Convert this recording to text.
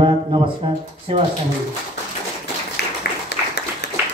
नमस्कार, सेवा।